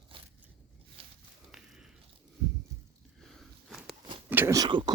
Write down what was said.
Ciężko.